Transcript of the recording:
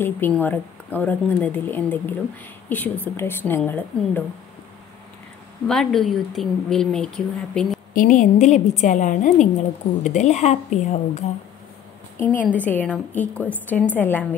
Sleeping, ഉറങ്ങുന്നതിൽ എന്തെങ്കിലും issues, പ്രശ്നങ്ങൾ ഉണ്ടോ? What do you think will make you happy? ഇനി എന്ത് ലഭിച്ചാലാണ് നിങ്ങൾ കൂടുതൽ ഹാപ്പി ആവുക? ഇനി എന്ത് ചെയ്യണം? ഈ ക്വസ്റ്റ്യൻസ് എല്ലാം.